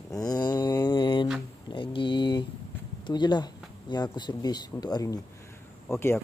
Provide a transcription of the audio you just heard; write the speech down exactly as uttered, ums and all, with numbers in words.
And lagi tu je lah yang aku servis untuk hari ni. Okey, aku.